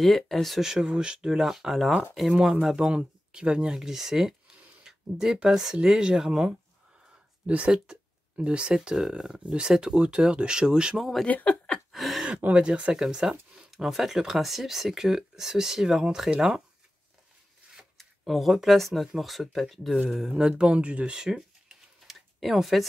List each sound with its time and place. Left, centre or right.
0.0 s speech: centre
0.6 s speech: centre
2.3 s speech: centre
11.2 s speech: left
11.9 s a sound: centre
12.3 s speech: right
17.9 s speech: centre
21.2 s a sound: centre